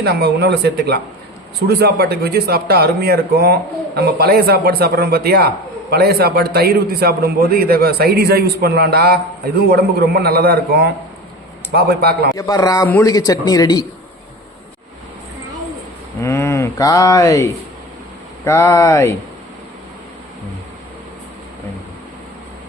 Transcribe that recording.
நம்ம உணவில் சேர்த்துக்கலாம். சுடு சாப்பாட்டுக்கு வச்சு சாப்பிட்டா அருமையாக இருக்கும். நம்ம பழைய சாப்பாடு சாப்பிட்றோம் பார்த்தியா, பழைய சாப்பாடு தயிர் ஊற்றி சாப்பிடும்போது இதை சைடிஷாக யூஸ் பண்ணலாம்டா. இதுவும் உடம்புக்கு ரொம்ப நல்லதாக இருக்கும். வா போய் பார்க்கலாம். இங்கே பாருடா, மூலிகை சட்னி ரெடி. காய் காய்.